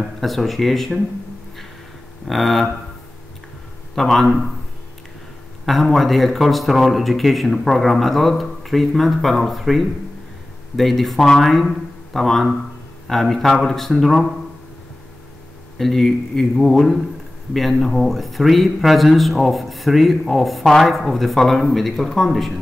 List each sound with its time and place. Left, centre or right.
0.0 s speech: centre
2.2 s speech: centre
3.9 s speech: centre
5.7 s speech: centre
15.8 s speech: centre